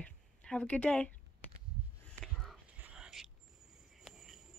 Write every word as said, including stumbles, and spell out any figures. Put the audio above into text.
Have a good day.